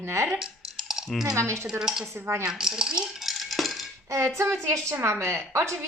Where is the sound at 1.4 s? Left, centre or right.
Right.